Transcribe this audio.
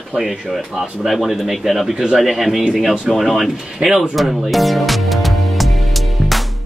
Play a show at Pops, but I wanted to make that up because I didn't have anything else going on, and I was running late, so.